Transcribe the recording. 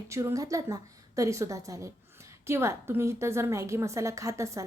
चिरून घातलात ना तरीसुद्धा चालेल. किंवा तुम्ही इथं जर मॅगी मसाला खात असाल.